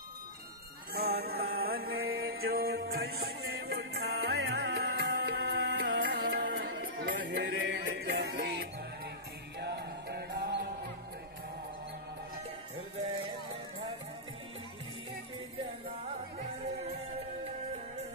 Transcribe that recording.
माता ने जो कष्ट उठाया, वह ऋण कभी किया बड़ा। हृदय में भक्ति दीप जला।